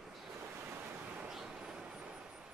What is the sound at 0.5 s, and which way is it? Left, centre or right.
Waves, right.